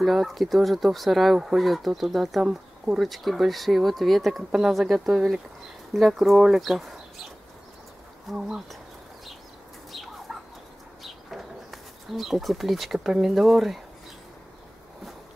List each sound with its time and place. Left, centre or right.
0.0 s speech: centre
8.3 s speech: centre
9.9 s bird: centre